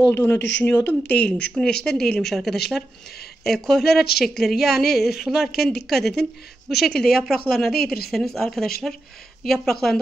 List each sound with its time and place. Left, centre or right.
0.1 s speech: left
1.1 s a woman's voice: left; by 9.9 s centre